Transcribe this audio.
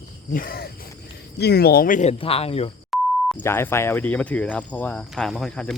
ยิ่งมองไม่เห็นทางอยู่ ย้ายไฟ LED มาถือนะครับ เพราะว่าทางมันค่อนข้างจะ